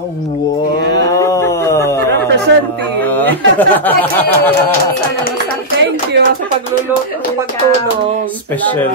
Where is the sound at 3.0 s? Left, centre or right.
Centre.